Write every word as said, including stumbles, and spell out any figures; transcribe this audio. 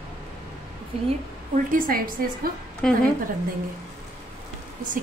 फिर ये उल्टी साइड से इसको तवे पर रख देंगे।